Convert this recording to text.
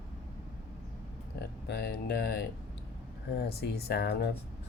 ถัดไปได้543นะครับ